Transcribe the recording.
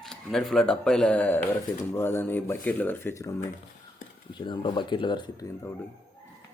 முன்னாடி ஃபுல்லாக டப்பாயில் விரசி வைப்போம் ப்ரோ. அதான் பக்கெட்டில் விரசி வச்சிருவோமே. சரி தான் ப்ரோ, பக்கெட்டில் விரசிட்டு இருக்கேன் தவிடு.